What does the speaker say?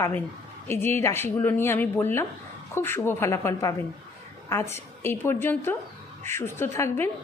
পাবেন। এই যে এই রাশিগুলো নিয়ে আমি বললাম, খুব শুভ ফলাফল পাবেন। আজ এই পর্যন্ত, সুস্থ থাকবেন।